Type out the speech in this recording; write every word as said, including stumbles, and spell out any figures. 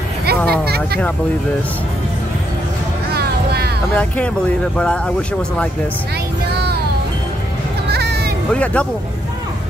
Oh, I cannot believe this. Oh, wow. I mean, I can believe it, but I, I wish it wasn't like this. I know. Come on. Oh, you got double.